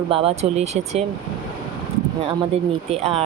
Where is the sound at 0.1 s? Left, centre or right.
Right.